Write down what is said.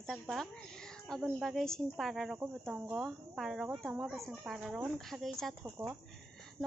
Ba aboni bagui chini para rogo bo tongo, para rogo tongma bai chwng para rogo no khagui chathogo.